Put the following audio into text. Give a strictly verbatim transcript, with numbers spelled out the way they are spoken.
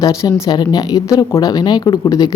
దర్శన్, శరణ్య ఇద్దరు కూడా వినాయకుడి గుడి దగ్గర.